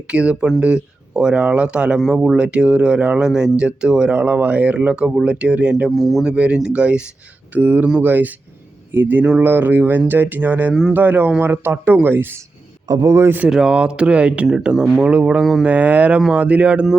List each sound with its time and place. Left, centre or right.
0.1 s speech: centre
5.9 s speech: centre
6.3 s speech: centre; by 12.4 s right
12.9 s a man's voice: right
13.1 s a man's voice: right
13.5 s speech: centre
15.1 s speech: centre